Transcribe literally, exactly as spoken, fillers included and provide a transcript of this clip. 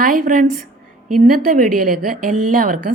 Hi friends, ഇന്നത്തെ വീഡിയോയിലേക്ക് എല്ലാവർക്കും.